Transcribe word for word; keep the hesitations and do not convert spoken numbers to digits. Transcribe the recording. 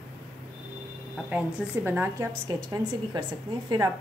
आप पेंसिल से बना के आप स्केच पेन से भी कर सकते हैं। फिर आप।